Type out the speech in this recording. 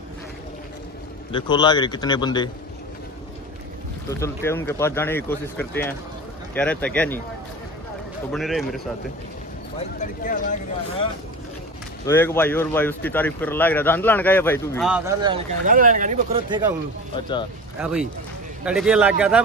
देखो लाग रहे कितने बंदे। तो चलते हैं उनके पास, जाने की कोशिश करते हैं क्या रहता है क्या नहीं। तो बने रहे मेरे साथ। तो एक भाई और भाई उसकी तारीफ करने लग रहा था। धांधलान का है भाई तू भी? हाँ, धांधलान का, धांधलान का नहीं, बकरोथे का हूँ। अच्छा। हाँ भाई, तड़के लग गया था।